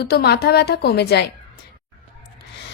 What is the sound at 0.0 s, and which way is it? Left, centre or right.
A woman's voice, left.